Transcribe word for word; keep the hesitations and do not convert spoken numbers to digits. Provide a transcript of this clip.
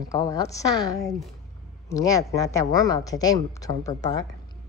Go outside. Yeah, it's not that warm out today, Trumper Butt.